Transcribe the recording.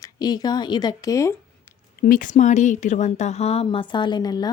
ಈಗ ಇದಕ್ಕೆ ಮಿಕ್ಸ್ ಮಾಡಿ ಇಟ್ಟಿರುವಂತಹ ಮಸಾಲೆನೆಲ್ಲ.